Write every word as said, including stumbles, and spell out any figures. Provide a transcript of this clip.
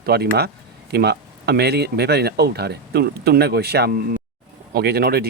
သူကဒီမှာဒီမှာအမဲလေးအမဲဖတ်လေးနဲ့အုပ်ထားတယ်သူသူ့နက်ကိုရှာ Okay ကျွန်တော်တို့။